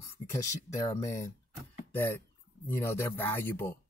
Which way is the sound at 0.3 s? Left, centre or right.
Centre.